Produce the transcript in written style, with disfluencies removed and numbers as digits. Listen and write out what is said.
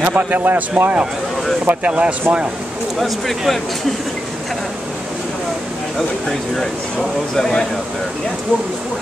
How about that last mile? How about that last mile? That was pretty quick. That was a crazy race. What was that like out there?